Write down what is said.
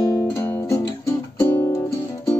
(no speech)